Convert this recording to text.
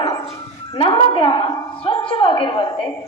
ನಮ್ಮ ಗ್ರಾಮ ಸ್ವಚ್ಛವಾಗಿರುವಂತೆ.